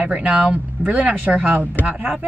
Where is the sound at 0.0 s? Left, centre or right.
Right.